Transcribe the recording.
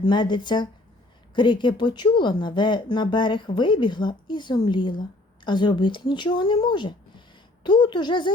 Ведмедиця крики почула, на берег вибігла і зомліла, а зробити нічого не може. Тут уже.